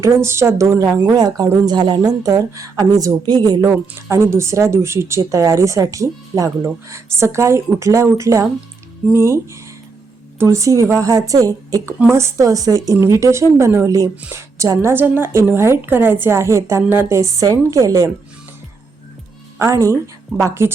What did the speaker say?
एंट्रन्सच्या दोन रांगोळ्या काढून झाल्यानंतर आम्ही झोपी गेलो आणि दुसऱ्या दिवशीची तयारीसाठी लागलो. सकाळी उठल्या उठल्या मी तुळशी विवाहाचे एक मस्त असे इन्व्हिटेशन बनवले. ज्यांना ज्यांना इन्व्हाइट करायचे आहे त्यांना ते सेंड केले आणि बाकीच्या.